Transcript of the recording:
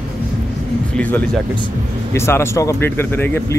Fleece वाली jackets, ये सारा स्टॉक अपडेट करते रहेंगे। प्लीज़।